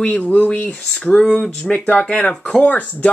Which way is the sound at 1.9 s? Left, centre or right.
Left.